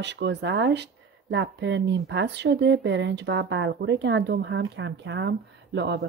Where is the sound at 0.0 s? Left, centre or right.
Right.